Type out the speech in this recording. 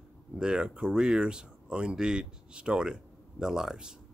their careers, or indeed started their lives.